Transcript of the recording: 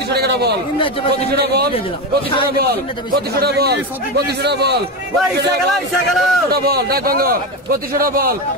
টাকা বল, 25 বল, 25 বল, 25 বল, 25 বল, 25 বল, ডাক ভাঙ্গ, 25 বল।